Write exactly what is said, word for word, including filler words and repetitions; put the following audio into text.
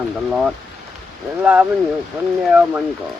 ตลอด เวลามันอยู่คนเดียวมันก็